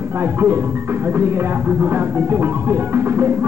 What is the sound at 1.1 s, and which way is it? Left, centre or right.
Music, right.